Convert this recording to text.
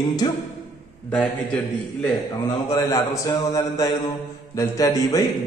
Into diameter D, ഇല്ലേ? അപ്പൊ നമുക്കറിയാം, ലാറ്ററൽ സ്ട്രെയിൻ എന്ന് പറഞ്ഞാൽ എന്തായിരുന്നു? Delta D by